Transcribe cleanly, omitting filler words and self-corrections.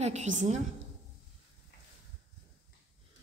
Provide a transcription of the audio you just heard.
La cuisine.